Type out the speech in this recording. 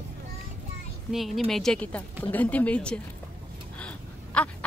Nih, ini meja kita, pengganti meja.